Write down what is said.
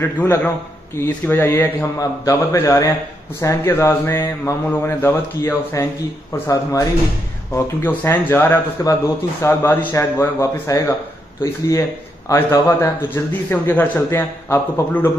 क्यों लग रहा हूँ कि इसकी वजह यह है कि हम अब दावत पे जा रहे हैं। हुसैन के एजाज़ में मामू लोगों ने दावत की है हुसैन की और साथ हमारी भी, और क्योंकि हुसैन जा रहा है तो उसके बाद 2-3 साल बाद ही शायद वापस आएगा, तो इसलिए आज दावत है। तो जल्दी से उनके घर चलते हैं, आपको पपलू।